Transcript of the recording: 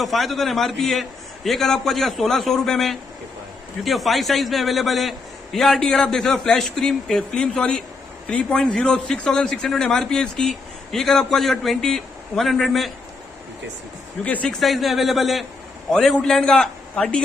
5000 MRP है। ये colour आपको आ जाएगा 1600 रुपए में, क्योंकि 5 साइज में अवेलेबल है। ये आर्टिकल आप देख सकते हो, flash film sorry 3.0 6600 MRP है इसकी। ये कलर आपको आ जाएगा 2100 में, क्योंकि 6 साइज में अवेलेबल है। और एक वुडलैंड का आर्टिकल।